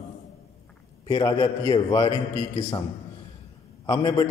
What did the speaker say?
फिर आ जाती है वायरिंग की किस्म। हमने बेटा।